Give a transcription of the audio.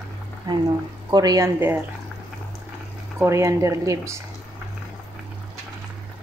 Ano, coriander. Coriander leaves.